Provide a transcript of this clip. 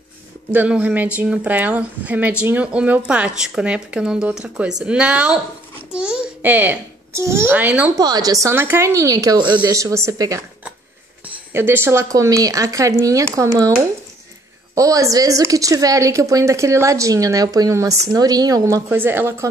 Dando um remedinho pra ela, remedinho homeopático, né? Porque eu não dou outra coisa. Não! É. Aí não pode, é só na carninha que eu deixo você pegar. Eu deixo ela comer a carninha com a mão. Ou às vezes o que tiver ali que eu ponho daquele ladinho, né? Eu ponho uma cenourinha, alguma coisa, ela come.